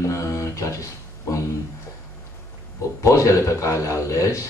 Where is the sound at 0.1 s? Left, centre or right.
Left.